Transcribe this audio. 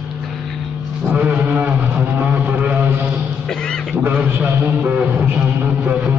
سیدنا حماد ریاض گوہر شاہی کو خوش آمدید کہتے۔